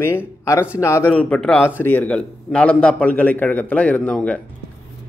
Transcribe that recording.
அரசின் ஆதரவு பெற்ற ஆசிரியர்கள் நாலந்தா பல்கலைக்கழகத்தில் இருந்தவங்க.